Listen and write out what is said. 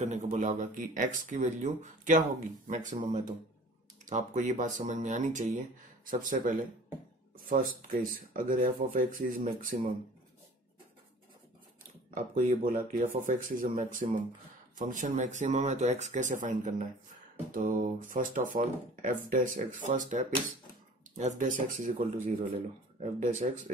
करने को बोला होगा कि x की वैल्यू क्या होगी मैक्सिमम है। तो आपको ये बात समझ में आनी चाहिए। सबसे पहले फर्स्ट केस, अगर f of x is maximum, आपको ये बोला कि f of x is a maximum, function maximum है तो x कैसे फाइंड करना है। तो first of all f dash x, first step is f dash x is equal to 0 ले लो, f dash x।